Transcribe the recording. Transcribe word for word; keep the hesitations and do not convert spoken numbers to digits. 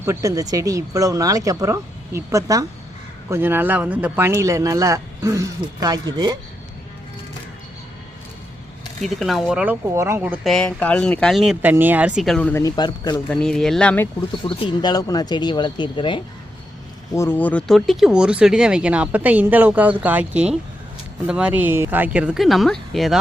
பட்டு இந்த செடி இவ்வளவு நாளைக்கு அப்புறம் இப்போ தான் கொஞ்சம் நல்லா வந்து இந்த பனியில் நல்லா காய்க்குது. இதுக்கு நான் ஓரளவுக்கு உரம் கொடுத்தேன். கல் கழுநீர் தண்ணி, அரிசி கழுவுன தண்ணி, பருப்பு கழுவு தண்ணி, இது எல்லாமே கொடுத்து கொடுத்து இந்த அளவுக்கு நான் செடியை வளர்த்திருக்கிறேன். ஒரு ஒரு தொட்டிக்கு ஒரு செடி தான் வைக்கணும். அப்போ தான் இந்த அளவுக்காவது காய்க்கும். அந்த மாதிரி காய்க்கிறதுக்கு நம்ம ஏதாவது.